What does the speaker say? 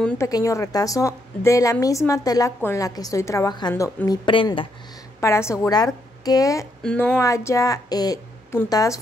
Un pequeño retazo de la misma tela con la que estoy trabajando mi prenda, para asegurar que no haya puntadas.